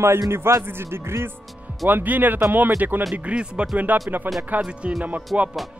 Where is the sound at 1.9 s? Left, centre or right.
Right.